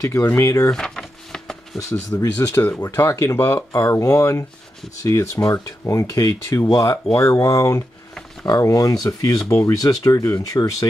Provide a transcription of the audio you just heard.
Particular meter. This is the resistor that we're talking about, R1. You can see it's marked 1K 2 watt Wirewound. R1's a fusible resistor to ensure